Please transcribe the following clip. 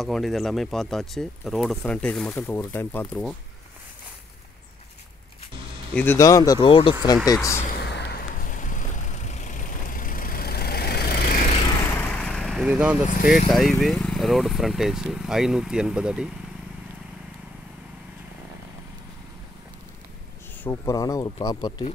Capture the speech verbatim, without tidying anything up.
பார்க்க வேண்டியது எல்லாமே பார்த்தாச்சு. ரோடு ஃப்ரண்டேஜ் மட்டும் இப்போ ஒரு டைம் பார்த்துருவோம். இதுதான் அந்த ரோடு ஃப்ரண்டேஜ். இதுதான் அந்த state highway road frontage, ஐநூற்றி எண்பது அடி. சூப்பரான ஒரு ப்ராப்பர்ட்டி.